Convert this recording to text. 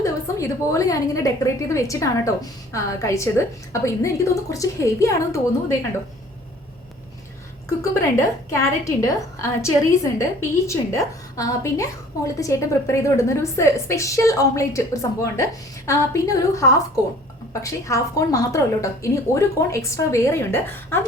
ദിവസം ഇതുപോലെ ഞാനിങ്ങനെ ഡെക്കറേറ്റ് ചെയ്ത് വെച്ചിട്ടാണ് കേട്ടോ കഴിച്ചത്. അപ്പോൾ ഇന്ന് എനിക്ക് തോന്നുന്നു കുറച്ച് ഹെവി ആണെന്ന് തോന്നുന്നു. ഇതേ കണ്ടോ, കുക്കുംബർ ഉണ്ട്, ക്യാരറ്റ് ഉണ്ട്, ചെറീസ് ഉണ്ട്, പീച്ച് ഉണ്ട്, പിന്നെ മുകളിലത്തെ ചേട്ടൻ പ്രിപ്പയർ ചെയ്ത് കൊടുക്കുന്ന ഒരു സ്പെഷ്യൽ ഓംലേറ്റ് ഒരു സംഭവമുണ്ട്. പിന്നെ ഒരു ഹാഫ് കോൺ, പക്ഷേ ഹാഫ് കോൺ മാത്രമല്ല കേട്ടോ, ഇനി ഒരു കോൺ എക്സ്ട്രാ വേറെയുണ്ട്. അത്.